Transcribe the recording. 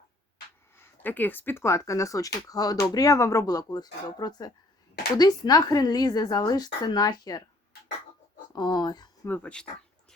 Таких з підкладка носочки добрі. Я вам робила колись відео про це. Кудись нахрен лізе, залиш це нахер. Ой, вибачте.